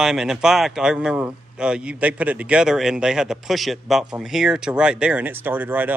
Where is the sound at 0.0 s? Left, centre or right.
Centre.